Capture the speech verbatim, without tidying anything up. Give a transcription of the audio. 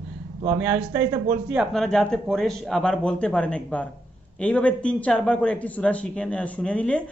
তো আমি আস্তে আস্তে বলছি, আপনারা যাতে পরে আবার বলতে পারেন একবার। এইভাবে তিন চারবার করে একটি সূরা শিখে শুনে নিলে।